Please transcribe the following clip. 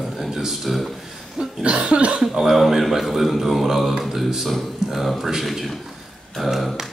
And just, you know, allowing me to make a living doing what I love to do. So I appreciate you.